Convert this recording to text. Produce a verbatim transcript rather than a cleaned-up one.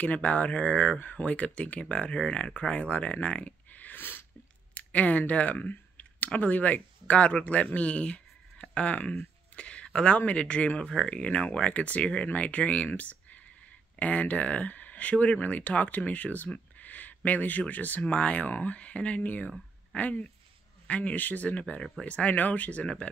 About her, wake up thinking about her, and I'd cry a lot at night. And um, I believe like God would let me, um, allow me to dream of her, you know, where I could see her in my dreams. And uh, she wouldn't really talk to me. She was mainly, she would just smile. And I knew, I, I knew she's in a better place. I know she's in a better